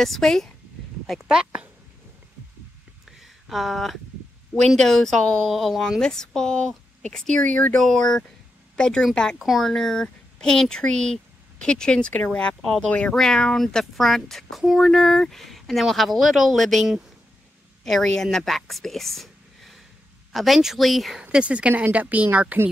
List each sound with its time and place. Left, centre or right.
0.0 s speech: centre
1.2 s speech: centre
3.1 s a sound: centre
4.6 s speech: centre
21.2 s speech: centre